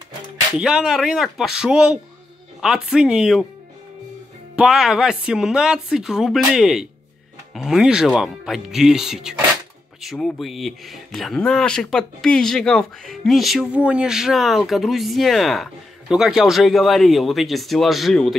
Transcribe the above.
Я на рынок пошел, оценил. По 18 рублей. Мы же вам по 10. Почему бы и для наших подписчиков ничего не жалко, друзья? Ну, как я уже и говорил, вот эти стеллажи, вот.